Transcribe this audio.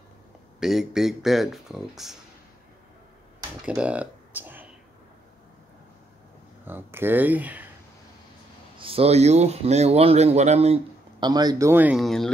Big, big bed, folks. Look at that. Okay. So you may wondering what am I doing in